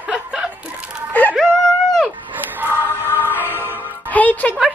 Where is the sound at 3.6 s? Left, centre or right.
Right.